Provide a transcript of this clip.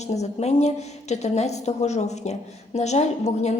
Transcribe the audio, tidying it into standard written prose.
Затмення 14 жовтня. На жаль, вогняну.